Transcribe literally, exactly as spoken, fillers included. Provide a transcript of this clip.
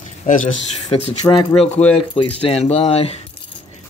Let's just fix the track real quick. Please stand by.